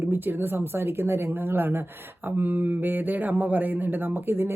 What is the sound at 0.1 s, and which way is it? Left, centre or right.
Speech, right.